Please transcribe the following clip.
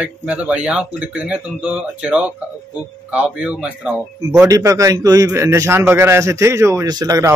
मैं तो बढ़िया हूँ, कोई दिक्कत नहीं है, तुम तो अच्छे रहो, खूब खाओ पियो, मस्त रहो। बॉडी पर कहीं कोई निशान वगैरह ऐसे थे जो जैसे लग रहा?